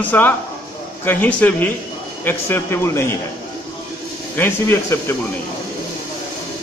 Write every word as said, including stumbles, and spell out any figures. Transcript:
हिंसा कहीं से भी एक्सेप्टेबल नहीं है, कहीं से भी एक्सेप्टेबल नहीं है।